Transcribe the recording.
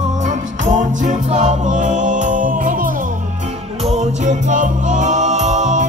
Won't you come home? Come on home. Won't you come home?